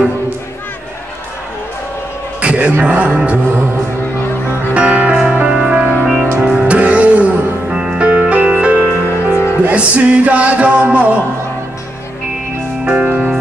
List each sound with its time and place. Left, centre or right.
2.4 s a sound: right
2.8 s music: centre
4.7 s music: centre
6.7 s music: right
12.8 s music: centre